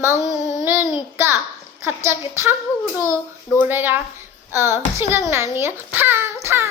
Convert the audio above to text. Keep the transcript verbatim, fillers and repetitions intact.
먹으니까 갑자기 탕후루 노래가 어, 생각나네요. 탕.